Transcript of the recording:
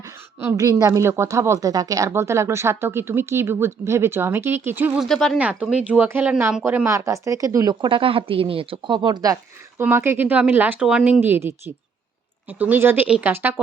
বৃন্দা মিলে কথা বলতে থাকে আর বলতে লাগলো, সাত্যকি তুমি কি ভেবেছো আমি কি কিছুই বুঝতে পারি না? তুমি জুয়া খেলার নাম করে মার কাছ থেকে 2 লক্ষ টাকা হাতিয়ে নিয়েছো। খবরদার, তোমাকে কিন্তু আমি লাস্ট ওয়ার্নিং দিয়ে দিচ্ছি, তুমি যদি এই কাজটা।